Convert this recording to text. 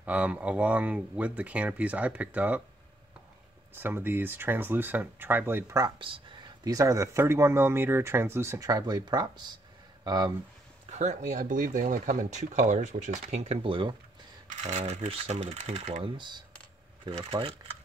Along with the canopies, I picked up some of these translucent triblade props. These are the 31mm translucent triblade props. Currently, I believe they only come in two colors, which is pink and blue. Here's some of the pink ones they look like.